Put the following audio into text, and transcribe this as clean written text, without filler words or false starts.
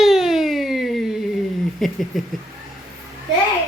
Hey!